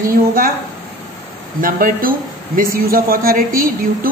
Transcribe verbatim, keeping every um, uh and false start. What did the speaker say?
नहीं होगा। Number two, misuse of authority due to.